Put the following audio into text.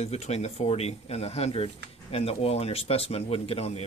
Between the 40 and the 100, and the oil on your specimen wouldn't get on the